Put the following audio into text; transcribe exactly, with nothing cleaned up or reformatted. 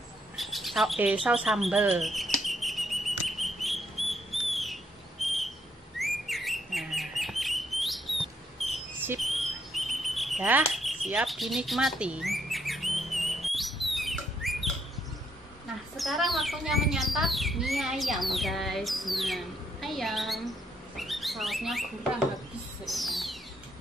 Saus, eh, saus sambal. Nah, sip. Ya, siap dinikmati. Nah, sekarang waktunya menyantap mie ayam, guys. Nah, ayam. Sausnya kurang habis kayaknya.